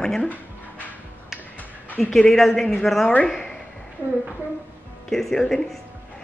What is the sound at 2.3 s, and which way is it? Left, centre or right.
Speech, centre.